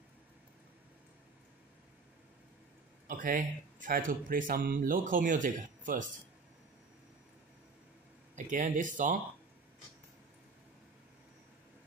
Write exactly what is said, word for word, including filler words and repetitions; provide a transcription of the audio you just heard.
Okay, try to play some local music first. Again, this song.